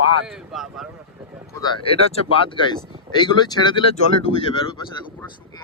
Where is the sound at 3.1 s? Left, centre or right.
Centre.